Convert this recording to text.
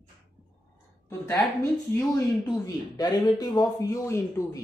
तो that means u into v, derivative of u into v.